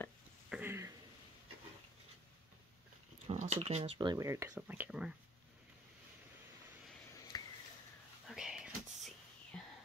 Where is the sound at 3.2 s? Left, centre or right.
Right; by 5.1 s centre.